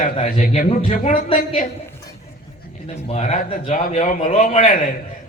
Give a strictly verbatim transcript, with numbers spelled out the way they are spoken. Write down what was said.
છે કે એમનું ઠેકોણું જ નહીં કે. એટલે મહારાજને જવાબ એવા મળવા મળ્યા ને.